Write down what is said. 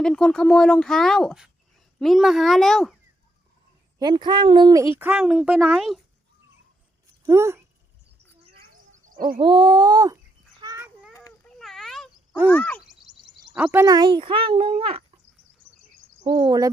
เป็นคนขโมยรองเท้า มินมาหาแล้ว เห็นข้างหนึ่งเนี่ยอีกข้างหนึ่งไปไหน ฮึ โอ้โห ข้างหนึ่งไปไหน เอาไปไหนอีกข้างหนึ่งอะ โอ้แล้ว